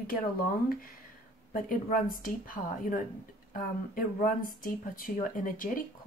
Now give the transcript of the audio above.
Get along, but it runs deeper, you know, it runs deeper to your energetic